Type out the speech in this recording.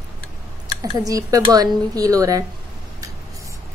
ऐसा जीभ पे बर्न भी फील हो रहा है।